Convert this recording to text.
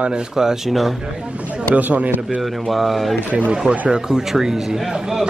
Finance class, you know. Bill Sony in the building, wow, you feel me? Cortrell Cool Treasy.